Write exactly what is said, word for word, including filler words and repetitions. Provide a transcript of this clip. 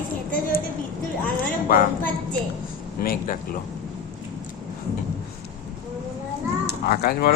এত জোরে বিদ্যুৎ, আমারও বাহ। ঘুম পাচ্ছে। মেঘ ডাকলো, আকাশ বড়।